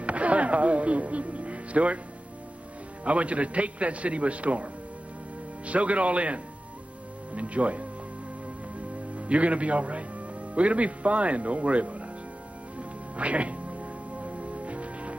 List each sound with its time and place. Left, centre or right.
0.0 s music: right
3.0 s a man's voice: right
5.7 s a man's voice: right
9.1 s a man's voice: right
12.7 s music: right